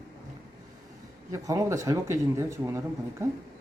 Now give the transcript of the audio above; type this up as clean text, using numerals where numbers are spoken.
이게 광어보다 잘 벗겨지는데요, 지금 오늘은 보니까.